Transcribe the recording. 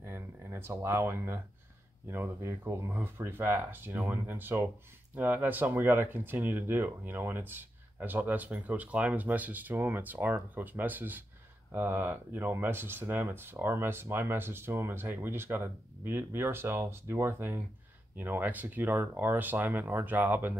And it's allowing the, you know, the vehicle to move pretty fast, you know, and so that's something we got to continue to do, you know, and that's been Coach Klieman's message to them. It's our Coach Mess's, you know, message to them. It's our message. My message to them is, hey, we just got to be ourselves, do our thing, you know, execute our assignment, our job, and